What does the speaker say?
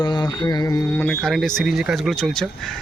মানে কারেন্টের সিরিঞ্জের কাজগুলো চলছে।